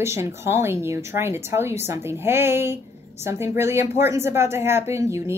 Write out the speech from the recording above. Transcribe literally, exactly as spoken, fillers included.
Calling you, trying to tell you something. Hey, something really important is about to happen. You need